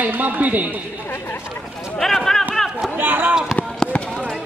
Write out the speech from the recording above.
Mabini.